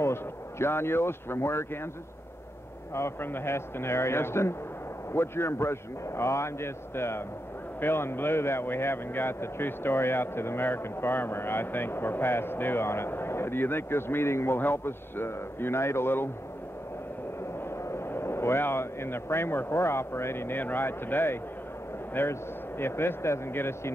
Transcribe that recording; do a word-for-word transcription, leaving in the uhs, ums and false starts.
John Yost from where, Kansas? Oh, from the Hesston area. Hesston? What's your impression? Oh, I'm just uh, feeling blue that we haven't got the true story out to the American farmer. I think we're past due on it. Do you think this meeting will help us uh, unite a little? Well, in the framework we're operating in right today, there's if this doesn't get us united,